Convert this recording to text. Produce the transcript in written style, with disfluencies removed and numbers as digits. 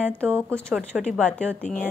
तो कुछ छोटी छोटी बातें होती हैं।